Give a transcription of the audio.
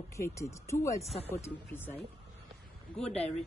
Allocated towards supporting Preside go directly.